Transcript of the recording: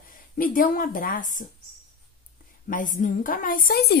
Me deu um abraço. Mas nunca mais fez isso.